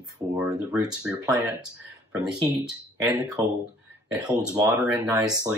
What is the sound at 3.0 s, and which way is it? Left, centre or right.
Speech, centre.